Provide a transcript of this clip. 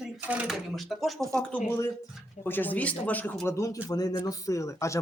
Самі такими ж також по факту були. Хоча, звісно, важких обладунків вони не носили, адже.